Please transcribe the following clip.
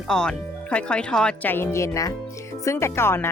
อ่อนๆค่อยๆทอดใจเย็นๆนะ ซึ่งแต่ก่อนนะ